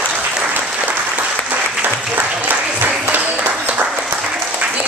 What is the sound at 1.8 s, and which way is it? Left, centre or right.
Applause, right.